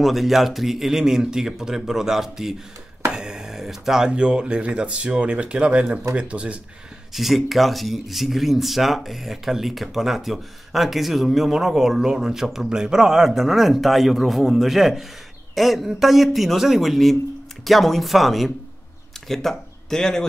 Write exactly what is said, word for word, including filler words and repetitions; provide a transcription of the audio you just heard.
Uno degli altri elementi che potrebbero darti eh, il taglio, le irritazioni, perché la pelle un pochetto se si secca, si, si grinza e è lì che poi un attimo, anche se io sul mio monocollo non c'ho problemi, però guarda, non è un taglio profondo, cioè è un tagliettino, sai di quelli chiamo infami, che ta- te viene così.